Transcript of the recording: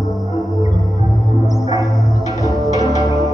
(no speech)